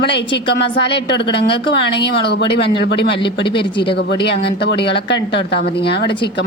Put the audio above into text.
നമ്മളെ ചിക്കൻ മസാല ഇട്ട് കൊടുക്കണം. നിങ്ങൾക്ക് വേണമെങ്കിൽ മുളക് പൊടി, മഞ്ഞൾപ്പൊടി, മല്ലിപ്പൊടി, പെരുംജീരകപ്പൊടി അങ്ങനത്തെ പൊടികളൊക്കെ ഇട്ട് കൊടുത്താൽ മതി. ഞാൻ ഇവിടെ ചിക്കൻ